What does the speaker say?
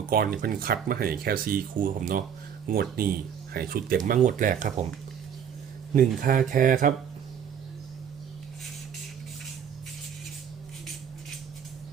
ก่อนนี่เพิ่นคัดมาให้แค่4คู่ครับผมเนาะงวดนี้ให้ชุดเต็มมางวดแรกครับผม1คาแคร์ครับ